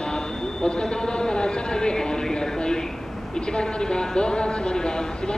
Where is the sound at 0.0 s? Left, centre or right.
Left.